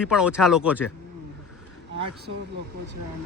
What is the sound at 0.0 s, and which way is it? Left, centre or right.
Speech, centre.